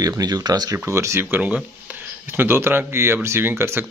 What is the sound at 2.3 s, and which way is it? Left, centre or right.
Speech, right.